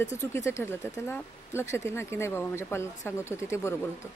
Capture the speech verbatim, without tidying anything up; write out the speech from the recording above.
त्याचं चुकीचं ठरलं तर त्याला लक्षात येईल ना की नाही बाबा, माझ्या पालक सांगत होते ते बरोबर होतं.